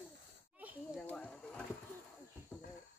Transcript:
Ra ngoài một tí.